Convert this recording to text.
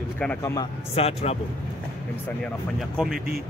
Anajulikana kama Sir Trouble. Ni msanii anafanya comedy.